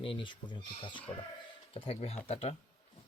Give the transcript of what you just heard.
এই নিচ পর্যন্ত কাজ করা। এটা থাকবে হাতাটা।